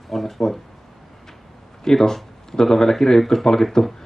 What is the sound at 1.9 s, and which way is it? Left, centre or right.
Speech, centre.